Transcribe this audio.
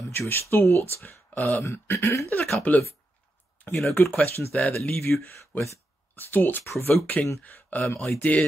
Jewish thought. There's a couple of, good questions there that leave you with thought-provoking ideas.